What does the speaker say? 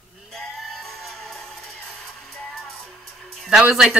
That was like the